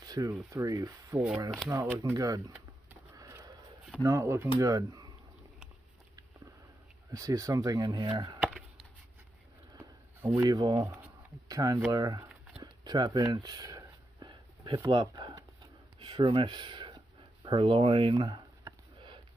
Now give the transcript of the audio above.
2, 3, 4, and it's not looking good. Not looking good. I see something in here. A Weevil, Kindler, Trapinch, Piplup, Shroomish, Purrloin,